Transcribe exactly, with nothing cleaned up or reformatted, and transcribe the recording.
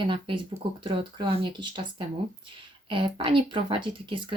Na Facebooku, który odkryłam jakiś czas temu. E, Pani prowadzi takie sklepy.